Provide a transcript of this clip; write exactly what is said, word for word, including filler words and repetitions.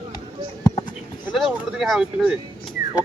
ফেলে দে উল্টো দিকে, হ্যাঁ, ওই ফেলে দে।